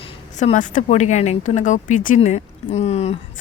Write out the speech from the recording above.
So ಮಸ್ತ್ ಪೋಡಿಗೆ and ಎಂಕ್ ತೂನಗ ಅವು ಪಿಜಿನ್.